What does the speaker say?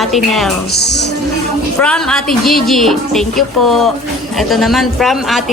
Ate Nels. From Ate Gigi. Thank you po. Ito naman from Ate